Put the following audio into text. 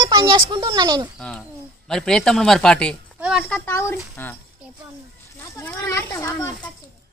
పని చేసుకుంటున్నా నేను. మరి ప్రియతమ్ముడు మరి పార్టీ పోయి పట్టుక తాగురి.